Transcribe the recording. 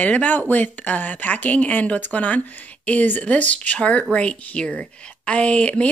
About with packing and what's going on is this chart right here. I made